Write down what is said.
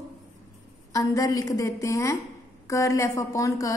अंदर लिख देते हैं curl F upon curl.